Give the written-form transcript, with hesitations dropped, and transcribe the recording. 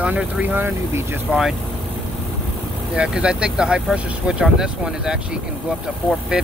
Under 300, you'd be just fine. Yeah, because I think the high pressure switch on this one is actually can go up to 450.